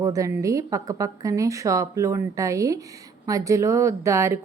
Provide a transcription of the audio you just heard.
బాగోదండి. పక్క పక్కనే షాపులు ఉంటాయి. మధ్యలో దారి.